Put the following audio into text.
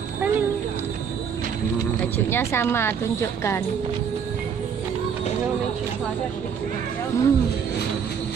Halo. Bajunya sama, tunjukkan.